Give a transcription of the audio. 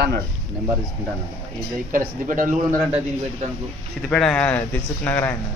అన్నాడు, నెంబర్ తీసుకుంటా అన్నాడు. ఇది ఇక్కడ సిద్దిపేట వాళ్ళు కూడా ఉన్నారంట దీనికి పెట్టడానికి. సిద్దిపేట దిల్సుఖ్ నగర్ ఆయన.